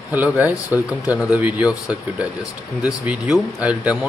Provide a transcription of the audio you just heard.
Hello guys, welcome to another video of Circuit Digest. In this video, I will